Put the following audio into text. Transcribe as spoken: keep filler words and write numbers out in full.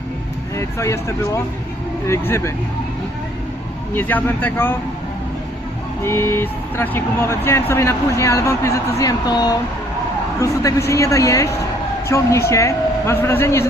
E, Co jeszcze było? E, Grzyby. Nie zjadłem tego i strasznie gumowe. Wziąłem sobie na później, ale wątpię, że to zjem, to po prostu tego się nie da jeść. Ciągnie się. Masz wrażenie, że